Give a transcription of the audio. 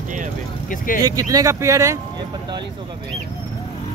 किसके? ये कितने का पेयर है? ये 4500 का पेयर है।